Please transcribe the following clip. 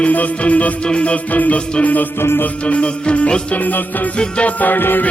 వస్తుంది వస్తుంది వస్తుంది వస్తుంది వస్తుంది వస్తుంది వస్తుంది వస్తుంది సిద్ధపడి.